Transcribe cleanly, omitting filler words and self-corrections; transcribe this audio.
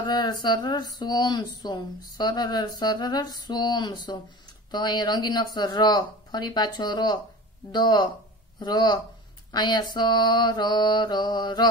સરર સોમ સોમ, સરર સરર સોમ સોમ. તો અહીંયા રંગીન અક્ષર ર, ફરી પાછો ર, દ, ર, અહીંયા સ, ર, ર, ર.